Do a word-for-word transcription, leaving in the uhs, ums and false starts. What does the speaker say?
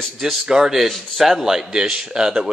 Discarded satellite dish uh, that was.